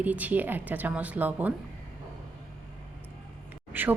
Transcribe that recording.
দিচ্ছি 1 চা চামচ লবণ। সব।